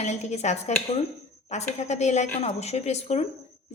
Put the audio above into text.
চ্যানেলটিকে সাবস্ক্রাইব করুন, পাশে থাকা বেল আইকন অবশ্যই প্রেস করুন।